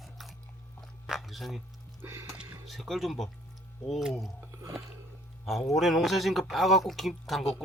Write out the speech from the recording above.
세상에 색깔 좀 봐. 오. 아, 올해 농사진 거 빠갖고 김 담갔고.